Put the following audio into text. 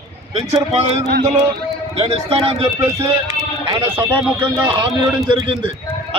Pension 1500 నేను ఇస్తానని చెప్పేసి ఆయన సభాముఖంగా హామీ ఇవ్వడం జరిగింది.